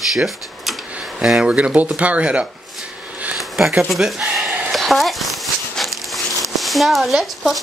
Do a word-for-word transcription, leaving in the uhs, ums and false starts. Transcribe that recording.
Shift. And we're gonna bolt the power head up. Back up a bit. Cut. Now let's put